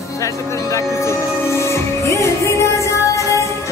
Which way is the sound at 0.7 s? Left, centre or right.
Left.